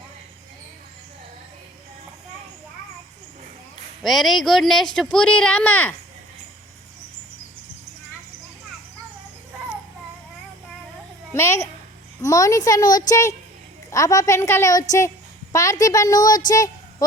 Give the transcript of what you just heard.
Very good. Next Puri Rama. Mounisha నువ్వు వచ్చాయి, ఆ పాప వెనకాలే వచ్చాయి. పార్థిబన్ నువ్వు వచ్చాయి.